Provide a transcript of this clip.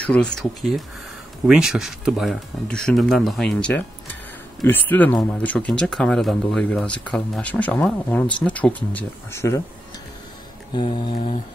Şurası çok iyi. Bu beni şaşırttı bayağı. Yani düşündüğümden daha ince. Üstü de normalde çok ince. Kameradan dolayı birazcık kalınlaşmış ama onun dışında çok ince. Aşırı.